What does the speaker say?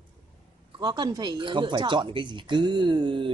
Có cần phải không phải chọn cái gì, cứ.